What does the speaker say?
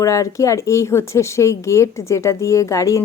আর কি। আর এই হচ্ছে সেই গেট যেটা দিয়ে গাড়ি।